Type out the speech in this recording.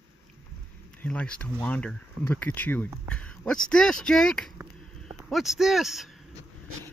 He likes to wander. Look at you. What's this, Jake? What's this?